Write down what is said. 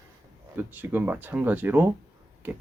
또 지금 마찬가지로.